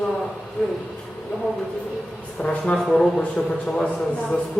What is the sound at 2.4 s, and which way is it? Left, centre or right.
A man's voice, centre.